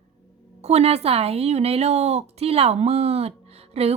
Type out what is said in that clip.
คุณอาศัยอยู่ในโลกที่เหล่ามืดหรือ